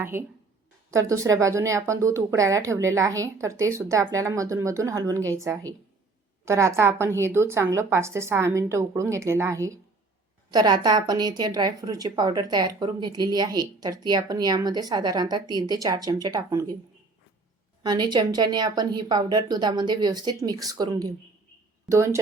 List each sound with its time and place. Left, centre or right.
0.0 s a woman's voice: centre
17.8 s a woman's voice: centre